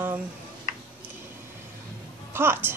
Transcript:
pot.